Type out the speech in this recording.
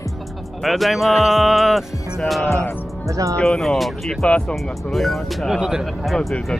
おはようございます。さあ、今日のキーパーソンが揃いました。撮ってる。撮ってる。